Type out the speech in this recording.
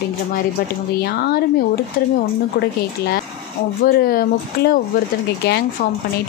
அப்படிங்கிற மாதிரி. பட் இவங்க யாருமே ஒருத்தருமே ஒன்று கூட கேட்கல. ஒவ்வொரு முக்கில் ஒவ்வொருத்தருங்க கேங் ஃபார்ம் பண்ணிட்டு.